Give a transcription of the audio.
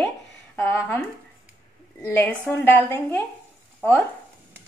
हम लहसुन डाल देंगे और।